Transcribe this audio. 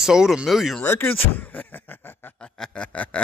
Sold a million records?